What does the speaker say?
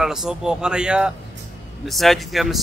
Lasoo booqanayaa masaajidka.